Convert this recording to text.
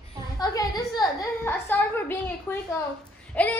Okay, this is sorry for being a quick. It